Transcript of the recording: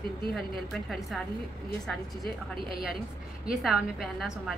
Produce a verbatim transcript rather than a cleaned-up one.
बिंदी, हरी nail paint, हरी साड़ी, ये सारी चीज़ें, हरी इयरिंग्स, ये सावन में पहनना सोमवार।